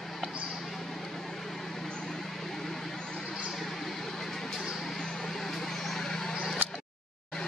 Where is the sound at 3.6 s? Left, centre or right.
Centre.